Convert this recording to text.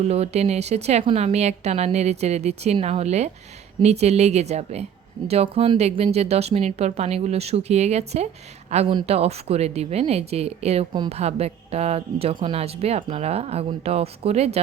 টেনে এসেছে। এখন আমি একটানা নেড়ে চেড়ে দিচ্ছি, না হলে নিচে লেগে যাবে। যখন দেখবেন যে 10 মিনিট পর পানিগুলো শুকিয়ে গেছে, আগুনটা অফ করে দিবেন। এই যে এরকম ভাব একটা যখন আসবে, আপনারা আগুনটা অফ করে।